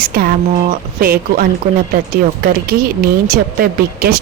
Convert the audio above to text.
Scam, fake అనుకునే ప్రతి ఒక్కరికి నేను చెప్పే బిగ్గెస్ట్.